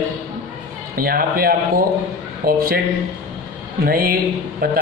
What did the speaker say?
यहाँ पे आपको ऑफसेट नहीं पता।